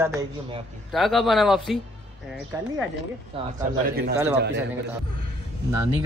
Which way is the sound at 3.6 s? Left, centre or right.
Right.